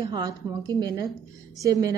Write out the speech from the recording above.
हाथ पाँव की मेहनत से मेहनत।